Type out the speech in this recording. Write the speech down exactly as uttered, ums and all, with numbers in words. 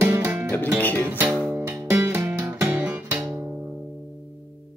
É brinquedo.